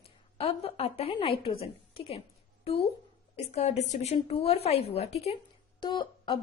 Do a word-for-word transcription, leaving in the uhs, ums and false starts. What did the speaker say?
अब आता है नाइट्रोजन, ठीक है, टू, इसका डिस्ट्रीब्यूशन टू और फाइव हुआ, ठीक है। तो अब।